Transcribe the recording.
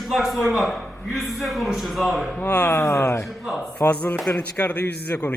Çıplak soymak. Yüz yüze konuşacağız abi. Vay. Yüz yüze, çıplak. Fazlalıklarını çıkar da yüz yüze konuş.